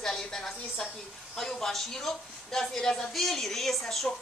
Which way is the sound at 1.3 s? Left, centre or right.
Centre.